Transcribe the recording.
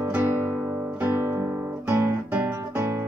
(no speech)